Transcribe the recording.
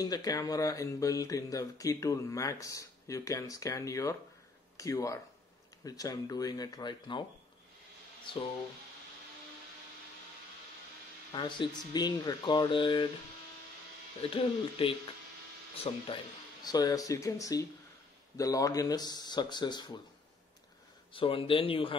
The camera inbuilt in the KeyTool Max, you can scan your QR, which I'm doing it right now. So as it's being recorded, it will take some time. So as you can see, the login is successful. So and then you